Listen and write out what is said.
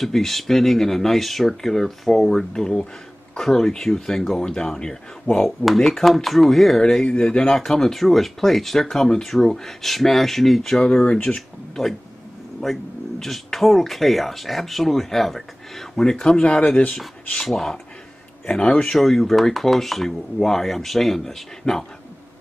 To be spinning in a nice circular forward little curlicue thing going down here. Well, when they come through here, they're not coming through as plates. They're coming through smashing each other and just like just total chaos, absolute havoc. When it comes out of this slot, and I will show you very closely why I'm saying this. Now,